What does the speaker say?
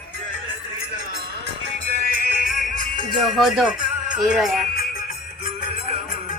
જો હોદો એ રહ્યા.